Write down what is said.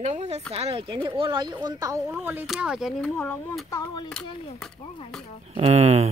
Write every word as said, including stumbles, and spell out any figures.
Nó muốn xả rồi chị này ô lo với ôn tàu luôn đi theo chị này mua lo mua tàu luôn đi theo liền có phải đi. Ừ.